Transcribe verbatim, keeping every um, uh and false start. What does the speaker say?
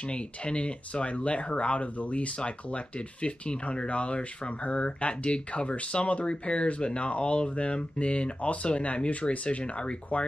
eight tenant, so I let her out of the lease, so I collected fifteen hundred dollars from her. That did cover some of the repairs, but not all of them. And then also in that mutual rescission, I required